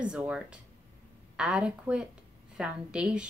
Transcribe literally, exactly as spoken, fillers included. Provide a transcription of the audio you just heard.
Resort, adequate foundation.